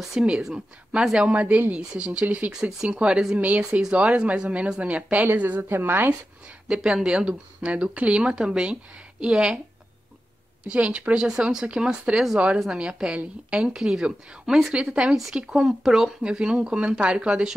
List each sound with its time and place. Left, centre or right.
0.0 s speech: centre
2.2 s speech: right
2.5 s speech: centre
3.3 s speech: right
6.7 s speech: centre
10.7 s speech: centre